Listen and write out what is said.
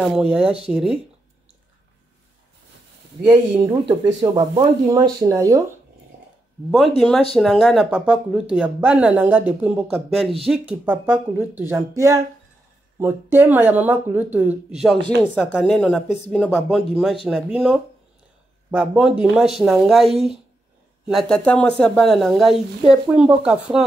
Moyaya chéri Vie Yindu, topesi yo ba bon dimanche na yo. Bon dimanche na ngai na papa kulutu ya bana na ngai depuis mboka Belgique, papa kulutu Jean-Pierre, motema ya mama kulutu Georgine Sakaneno. Napesi bino ba bon dimanche na bino. Ba bon dimanche na ngai na tata mwasi ya bana na ngai depuis mboka France.